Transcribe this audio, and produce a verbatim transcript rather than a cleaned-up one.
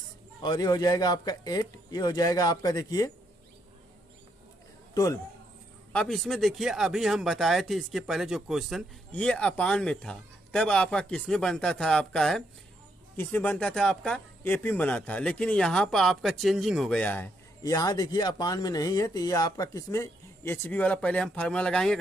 और ये हो जाएगा आपका एट, ये हो जाएगा आपका देखिए ट्वेल्व। अब इसमें देखिए अभी हम बताए थे इसके पहले जो क्वेश्चन ये अपान में था, तब आपका किसमें बनता था आपका है, किसमें बनता था आपका एपी में बना था, लेकिन यहाँ पर आपका चेंजिंग हो गया है। यहाँ देखिए अपान में नहीं है, तो ये आपका किसमें एच बी वाला पहले हम फार्मूला लगाएंगे।